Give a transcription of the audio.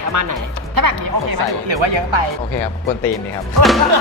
ประมาณไหน ถ้าแบบนี้โอเคไหมหรือว่าเยอะไป โอเคครับกวนตีนดีครับ